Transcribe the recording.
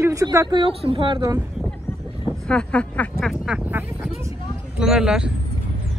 1,5 dakika yoksun, pardon. Lanırlar.